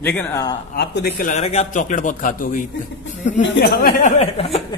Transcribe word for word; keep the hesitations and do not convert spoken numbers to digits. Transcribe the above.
लेकिन आ, आपको देख के लग रहा है कि आप चॉकलेट बहुत खाते हो ईद पे।